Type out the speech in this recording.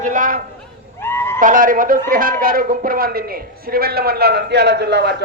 జిల్లా తలారి మధు శ్రీహాన్ గారు గుంపురమందిని సిరివెల్ల మండలం నంద్యాల జిల్లా వారి.